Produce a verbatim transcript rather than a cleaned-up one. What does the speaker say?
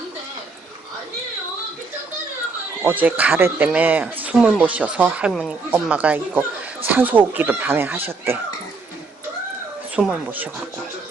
어제 가래 때문에 숨을 못 쉬어서 할머니 엄마가 이거 산소호흡기를 밤에 하셨대. 숨을 못 쉬어갖고.